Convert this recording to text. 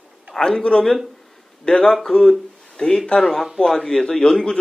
안 그러면 내가 그 데이터를 확보하기 위해서 연구.